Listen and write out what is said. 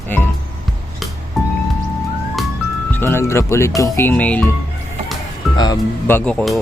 Ayan. So nag-drop ulit yung female bago ko.